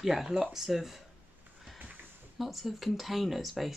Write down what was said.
Yeah, lots of containers basically.